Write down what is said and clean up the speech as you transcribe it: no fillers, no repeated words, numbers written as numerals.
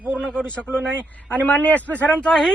पूर्ण करू शकलो नाही आणि माननीय SP सरांचाही.